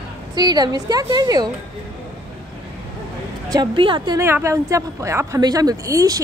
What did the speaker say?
Three dummies क्या कर रहे हो? जब भी आते हैं ना यहाँ पे उनसे आप हमेशा मिलते। ईश।